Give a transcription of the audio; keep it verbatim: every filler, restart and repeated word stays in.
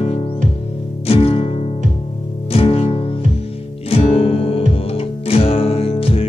You're going to.